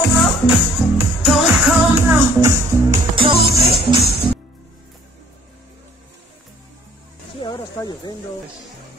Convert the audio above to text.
Sí, ahora está lloviendo.